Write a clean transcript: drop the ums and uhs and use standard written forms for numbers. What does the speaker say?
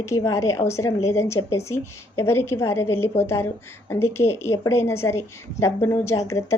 వారే అవసరం లేదని చెప్పేసి ఎవరికి వారే వెళ్ళిపోతారు. అందుకే ఎప్పుడైనా సరే డబ్బును జాగ్రత్త.